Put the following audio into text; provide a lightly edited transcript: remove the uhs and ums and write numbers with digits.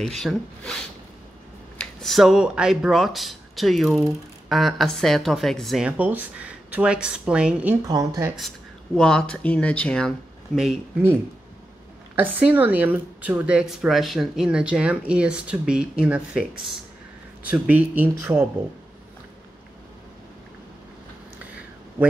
So I brought to you a set of examples to explain in context what in a jam may mean. A synonym to the expression in a jam is to be in a fix, to be in trouble. When